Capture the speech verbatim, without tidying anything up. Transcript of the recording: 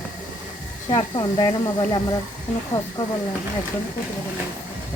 সে আর phone দেয় না মোবাইলে, আমরা কোনো খোঁজ খবর নেই না, একদমই প্রতিবেদন।